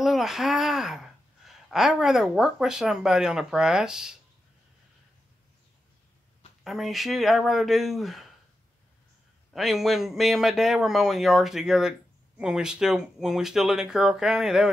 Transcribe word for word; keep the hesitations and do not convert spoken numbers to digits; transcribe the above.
A little high. I'd rather work with somebody on the price. I mean, shoot, I'd rather do. I mean, when me and my dad were mowing yards together, when we still when we still lived in Carroll County, that was.